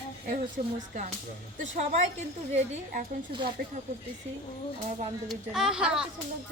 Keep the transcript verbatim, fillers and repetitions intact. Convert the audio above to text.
এ হচ্ছে মুস্কান। তো সবাই কিন্তু রেডি, এখন শুধু অপেক্ষা করতেছি আমার বান্ধবীর জন্য। আরো কিছু লোক।